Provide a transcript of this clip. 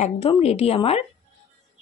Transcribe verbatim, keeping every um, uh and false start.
একদম রেডি আমার।